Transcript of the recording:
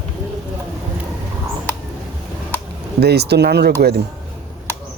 দেইস তোর নানুরে কইয়া দিম।